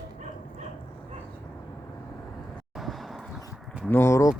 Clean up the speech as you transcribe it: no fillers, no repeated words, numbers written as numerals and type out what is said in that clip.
Одного року.